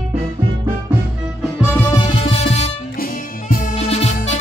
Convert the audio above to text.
(no speech)